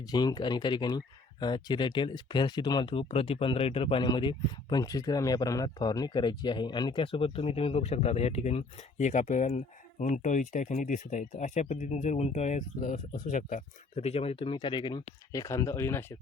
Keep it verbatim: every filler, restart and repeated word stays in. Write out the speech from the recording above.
Zinc आणि त्या ठिकाणी चिरेटेल फेरसची तुम्हाला तो प्रति पंधरा लिटर पाण्यामध्ये पंचवीस ग्राम या प्रमाणात फवारणी करायची आहे. आणि त्यासोबत तुम्ही तुम्ही बघू शकता, आता या ठिकाणी एक आपल्याला उंटळीच्या ठिकाणी दिसत आहे. तर अशा पद्धतीने जर उंटाळ्या सुद्धा असू शकता, तर त्याच्यामध्ये तुम्ही त्या ठिकाणी एखादा अळीनाशक.